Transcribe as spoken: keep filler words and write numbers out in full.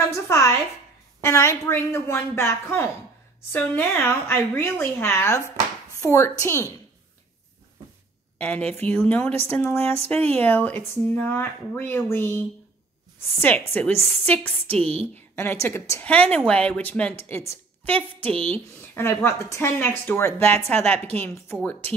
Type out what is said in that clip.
Comes a five, and I bring the one back home. So now I really have fourteen. And if you noticed in the last video, it's not really six. It was sixty, and I took a ten away, which meant it's fifty, and I brought the ten next door. That's how that became fourteen.